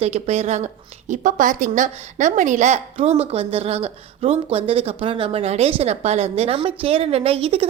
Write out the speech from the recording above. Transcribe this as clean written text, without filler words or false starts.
வைக்க போயிடுறாங்க. இப்போ பார்த்தீங்கன்னா நம்ம நிலா ரூமுக்கு வந்துடுறாங்க. ரூமுக்கு வந்ததுக்கப்புறம் நம்ம நடேசன் அப்பாலேருந்து நம்ம சேரன் அண்ணா இதுக்கு.